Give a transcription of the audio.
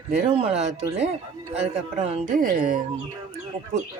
வெறும் மிளகாத்தூள், அதுக்கப்புறம் வந்து உப்பு.